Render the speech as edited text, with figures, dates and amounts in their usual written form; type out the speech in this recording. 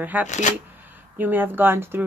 Happy. You may have gone through.